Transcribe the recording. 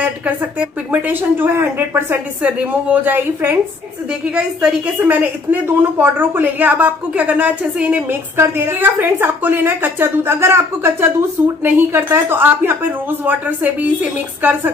Add कर सकते हैं। पिगमेंटेशन जो है 100% इससे रिमूव हो जाएगी। फ्रेंड्स देखिएगा इस तरीके से मैंने इतने दोनों पाउडरों को ले लिया। अब आपको क्या करना है, अच्छे से इन्हें मिक्स कर देना है। फ्रेंड्स आपको लेना है कच्चा दूध। अगर आपको कच्चा दूध सूट नहीं करता है तो आप यहाँ पे रोज वाटर से भी इसे मिक्स कर सकते।